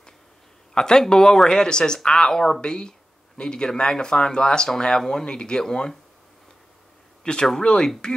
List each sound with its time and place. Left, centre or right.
0.7 s speech: centre
7.2 s speech: left